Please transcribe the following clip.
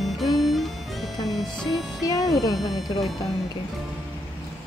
균, 비타민C, 히알루론산이 들어있다는 게.